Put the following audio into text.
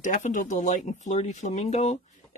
Daffodil Delight and Flirty Flamingo.